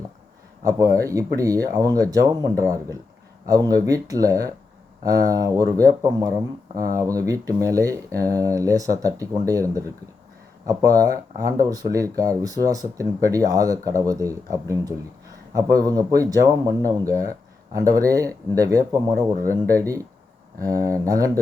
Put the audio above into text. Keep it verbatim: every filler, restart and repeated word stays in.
அப்போ இப்படி அவங்க ஜெபம் பண்ணுறார்கள். அவங்க வீட்டில் ஒரு வேப்ப மரம் அவங்க வீட்டு மேலே லேசாக தட்டி கொண்டே இருந்திருக்கு. அப்போ ஆண்டவர் சொல்லியிருக்கார், விசுவாசத்தின்படி ஆக கடவது அப்படின்னு சொல்லி. அப்போ இவங்க போய் ஜெபம் பண்ணவங்க, ஆண்டவரே இந்த வேப்ப மரம் ஒரு ரெண்டு அடி நகண்டு.